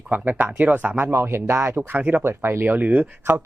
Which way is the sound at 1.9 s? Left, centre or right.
Right.